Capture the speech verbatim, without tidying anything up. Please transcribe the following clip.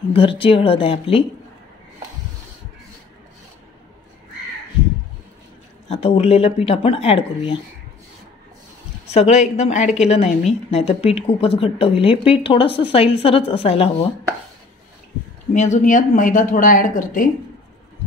घरची हळद आहे आपली. आता उरलेलं पीठ आपण ॲड करूया. सगळं एकदम ॲड केलं नाही मी, नाहीतर पीठ खूपच घट्ट होईल. हे पीठ थोडंसं सैलसरच असायला हवं. मी अजून यात मैदा थोडा ॲड करते.